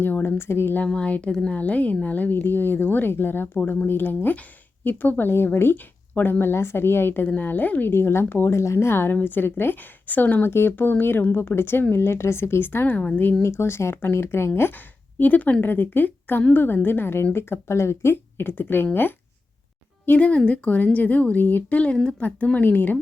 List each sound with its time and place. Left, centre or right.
0.0 s speech: left
0.9 s speech: left
5.7 s speech: left
6.4 s speech: left
7.3 s speech: left
8.4 s speech: left
13.4 s speech: left
15.2 s speech: left
17.3 s speech: left
18.1 s speech: left
20.1 s speech: left